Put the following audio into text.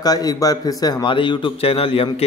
का एक बार फिर से हमारे YouTube channel MK।